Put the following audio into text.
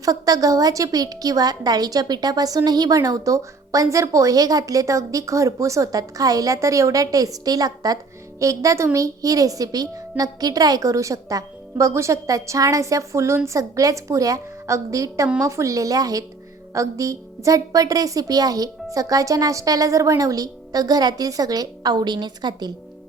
फक्त गव्हाचे पीठ किंवा डाळीच्या पिठापासूनही बनवतो, पण जर पोहे घातले तर अगदी खरपूस होतात, खायला तर एवढ्या टेस्टी लागतात. एकदा तुम्ही ही रेसिपी नक्की ट्राय करू शकता. बघू शकता छान अशा फुलून सगळ्याच पुऱ्या अगदी टम्म फुललेल्या आहेत. अगदी झटपट रेसिपी आहे. सकाळच्या नाश्त्याला जर बनवली तर घरातील सगळे आवडीनेच खातील.